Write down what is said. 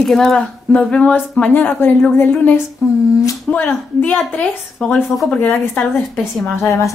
Así que nada, nos vemos mañana con el look del lunes. Bueno, día 3. Pongo el foco porque verdad que esta luz es pésima. O sea, además